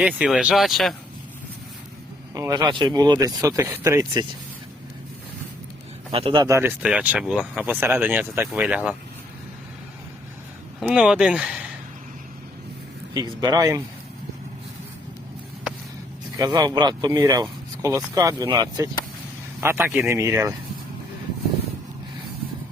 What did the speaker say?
Є і лежача. Ну, лежачої було десь сотих 30. А туди далі стояча була, а посередині це так вилягла. Ну, один фіг збираємо. Сказав брат, поміряв з колоска 12, а так і не міряли.